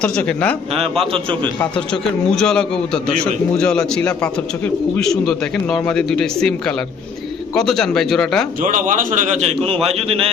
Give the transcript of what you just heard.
পাথর চোখের না? হ্যাঁ, পাথর চোখের। পাথর চোখের মুজওয়ালা কবুতর দর্শক, মুজওয়ালা চিলা পাথর চোখের, খুবই সুন্দর দেখেন, নর্মালি দুইটাই সেম কালার। কত চান ভাই জোড়াটা? জোড়া 1200 টাকা চাই, কোনো ভাই যদি নেয়।